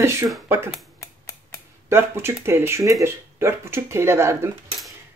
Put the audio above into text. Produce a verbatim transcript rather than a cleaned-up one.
Şu bakın. dört buçuk T L. Şu nedir? dört buçuk T L verdim.